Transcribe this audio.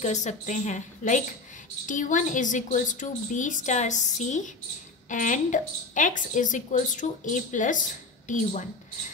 कर सकते हैं, like T1 is equals to B star C and X is equals to A plus T1।